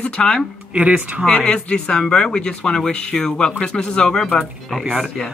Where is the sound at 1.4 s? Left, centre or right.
Centre.